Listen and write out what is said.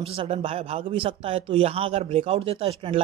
से सडन भाग भी सकता है। तो यहाँ अगर ब्रेकआउट देता है ट्रेंड।